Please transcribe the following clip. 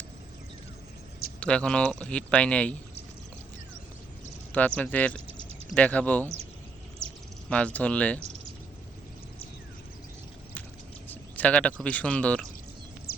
তো এখনও হিট পাই নাই। তো আপনাদের দেখাবো মাছ ধরলে। জায়গাটা খুবই সুন্দর।